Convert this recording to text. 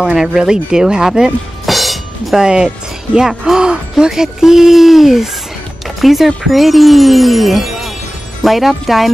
And I really do have it. But yeah, oh, look at these. These are pretty. Light up diamond.